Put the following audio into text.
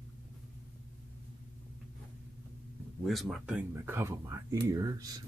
Where's my thing to cover my ears?